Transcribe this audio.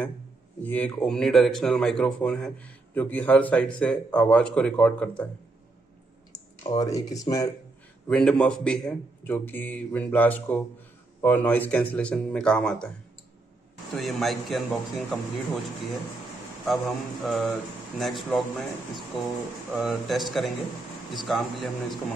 ये एक omni directional microphone है जो कि हर साइड से आवाज़ को रिकॉर्ड करता है। और एक इसमें विंड मफ भी है जो कि विंड ब्लास्ट को और नॉइज़ कैंसलेशन में काम आता है। तो ये माइक की अनबॉक्सिंग कंप्लीट हो चुकी है। अब हम नेक्स्ट व्लॉग में इसको टेस्ट करेंगे, जिस काम के लिए हमने इसको।